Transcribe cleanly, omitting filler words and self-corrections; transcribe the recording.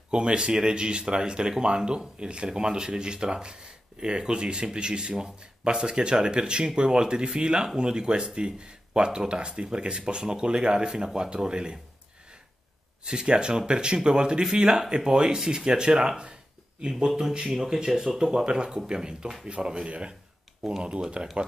Come si registra il telecomando? Il telecomando si registra così, semplicissimo. Basta schiacciare per 5 volte di fila uno di questi 4 tasti, perché si possono collegare fino a 4 relè. Si schiacciano per 5 volte di fila e poi si schiaccerà il bottoncino che c'è sotto qua per l'accoppiamento. Vi farò vedere. 1, 2, 3, 4.